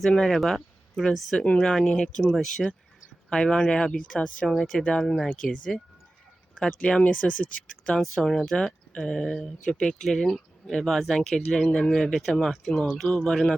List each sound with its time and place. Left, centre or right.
0.2 s speech: centre
1.4 s speech: centre
4.8 s speech: centre
6.6 s speech: centre
8.0 s speech: centre